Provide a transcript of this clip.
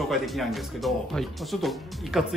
紹介できないんですけど、はい、ちょっといかつ。